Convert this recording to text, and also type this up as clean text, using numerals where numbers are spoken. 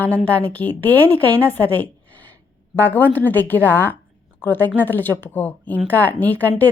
ఆనందానికి, దేనికైనా సరే భగవంతుని దగ్గర కృతజ్ఞతలు చెప్పుకో. ఇంకా నీకంటే.